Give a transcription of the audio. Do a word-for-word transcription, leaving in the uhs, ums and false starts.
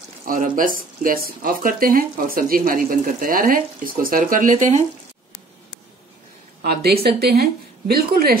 और अब बस गैस ऑफ करते हैं और सब्जी हमारी बनकर तैयार है। इसको सर्व कर लेते हैं। आप देख सकते हैं बिल्कुल।